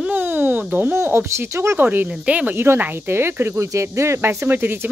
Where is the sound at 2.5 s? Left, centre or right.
Right.